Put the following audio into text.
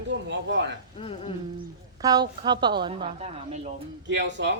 ท่วมหัวพ่อน่ะ เข้าปะอ่อนบ่ ถ้าหาไม่ล้ม เกี่ยวสอง